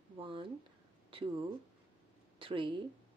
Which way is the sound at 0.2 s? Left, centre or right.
Centre.